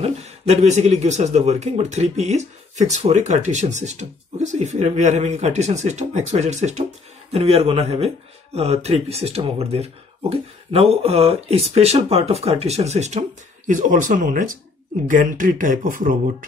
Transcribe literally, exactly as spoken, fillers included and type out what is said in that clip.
That basically gives us the working, but three P is fixed for a Cartesian system. Okay, so if we are having a Cartesian system, X Y Z system, then we are gonna have a uh, three P system over there. Okay, now uh, a special part of Cartesian system is also known as gantry type of robot.